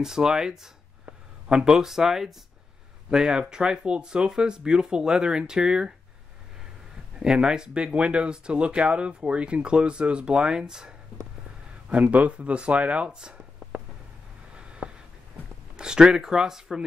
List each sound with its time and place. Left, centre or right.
0.0 s speech: centre
7.2 s speech: centre
14.5 s a sound: centre
15.7 s speech: centre